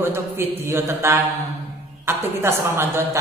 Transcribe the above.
Untuk video tentang aktivitas Ramadan.